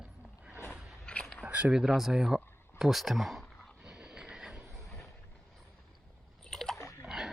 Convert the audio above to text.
Так що відразу його пустимо.